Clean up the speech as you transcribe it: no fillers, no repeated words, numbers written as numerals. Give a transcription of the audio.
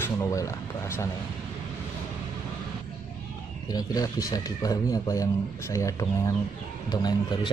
Ngono wae lah bahasanya. Kira-kira bisa dipahami apa yang saya dongeng dongeng barusan?